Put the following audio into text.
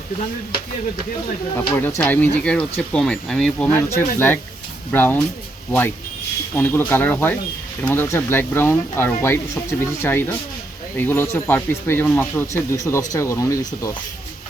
তারপর এটা হচ্ছে আইমিজিকের হচ্ছে পোমেড। আমি পোমেড হচ্ছে black, brown, white, অনেকগুলো কালার হয়। এর মধ্যে হচ্ছে ব্ল্যাক, ব্রাউন আর হোয়াইট সবচেয়ে বেশি চাহিদা। এইগুলো হচ্ছে পার পিস পেয়ে যেমন মাত্র হচ্ছে 210 টাকা করে, অনলি 210।